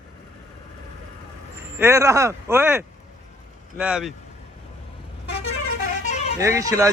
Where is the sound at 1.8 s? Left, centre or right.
Centre.